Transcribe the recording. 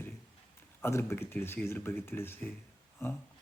ಅದ್ರ ಬಗ್ಗೆ ತಿಳಿಸಿ, ಇದ್ರ ಬಗ್ಗೆ ತಿಳಿಸಿ. ಹಾಂ.